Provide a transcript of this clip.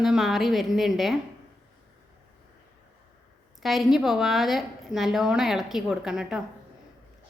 ഒന്ന് മാറി വരുന്നുണ്ട്. കരിഞ്ഞു പോവാതെ നല്ലോണം ഇളക്കി കൊടുക്കണം കേട്ടോ.